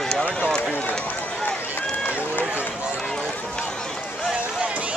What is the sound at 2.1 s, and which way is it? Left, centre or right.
Run, right.